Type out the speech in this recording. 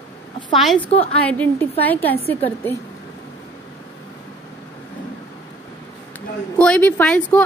Files को identify कैसे करते हैं? कोई भी फाइल्स को